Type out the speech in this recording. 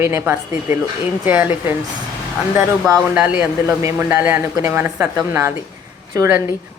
పరిస్థితులు. ఏం చేయాలి ఫ్రెండ్స్? అందరూ బాగుండాలి, అందులో మేము ఉండాలి అనుకునే మనస్తత్వం నాది. చూడండి.